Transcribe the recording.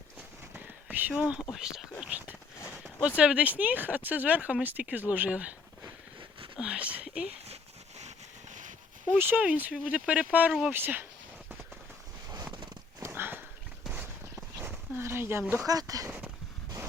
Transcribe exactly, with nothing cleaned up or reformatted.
Все, ось так, бачите. Оце буде сніг, а це зверху ми стільки зложили. Ось. І усе, він собі буде перепарувався. Зараз йдемо до хати.